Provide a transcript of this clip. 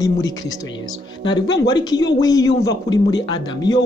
Muri Kristo Yesu. Narivuga ngo ariko iyo wiyumva kuri muri Adamu, iyo.